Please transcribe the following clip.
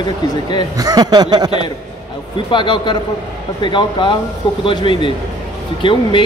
Aqui, você quer? Falei, quero. Aí eu fui pagar o cara pra pegar o carro, ficou com dó de vender. Fiquei um mês.